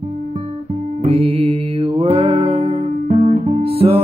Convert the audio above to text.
We were so.